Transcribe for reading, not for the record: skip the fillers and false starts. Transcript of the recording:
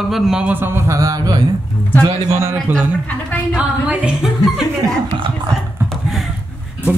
मोमो सोमो खान आएको होइन, ज्वाइँले बनाएर खुवाउने। खान पाइनँ। मैले।